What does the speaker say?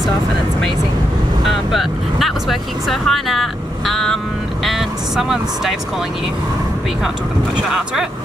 Stuff, and it's amazing. But Nat was working, so hi Nat. And someone's, Dave's calling you, but you can't talk on the phone. Should I answer it?